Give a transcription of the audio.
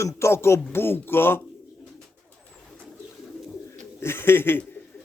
Taka bułka.